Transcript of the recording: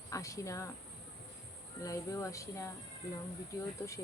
আসি না, লাইভেও আসি না, লং ভিডিও তো।